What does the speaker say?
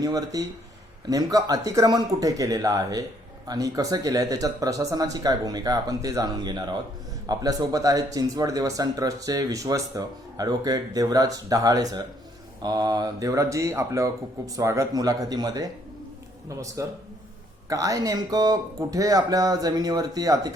जमिनीवरती नेमकं अतिक्रमण कुठे केलेलं आहे आणि कसं केलं आहे, त्याच्यात प्रशासनाची काय भूमिका आहे, आपण ते जाणून घेणार आहोत. आपल्यासोबत आहेत चिंचवड देवस्थान ट्रस्टचे विश्वस्त ॲडव्होकेट देवराज डहाळे सर. देवराजजी, आपलं खूप खूप स्वागत मुलाखतीमध्ये. नमस्कार. काय नेमकं कुठे आपल्या जमिनीवरती अतिक्रमण?